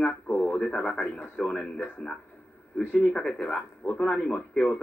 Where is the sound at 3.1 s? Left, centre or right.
Centre.